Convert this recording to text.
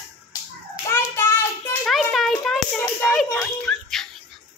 Tai tai tai tai tai.